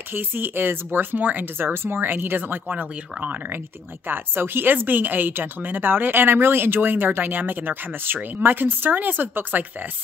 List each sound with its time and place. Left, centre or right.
0.1 s speech: right